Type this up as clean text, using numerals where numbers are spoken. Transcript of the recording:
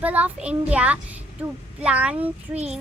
People of India to plant trees.